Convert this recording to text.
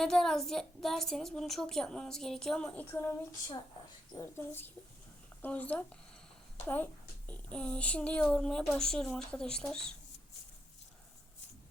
Neden az derseniz bunu çok yapmanız gerekiyor ama ekonomik şartlar gördüğünüz gibi. O yüzden ben şimdi yoğurmaya başlıyorum arkadaşlar.